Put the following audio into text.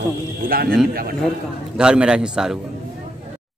घर मेरा हिसार हुआ।